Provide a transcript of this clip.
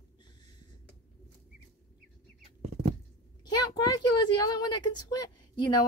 Count Quacula is the only one that can swim. You know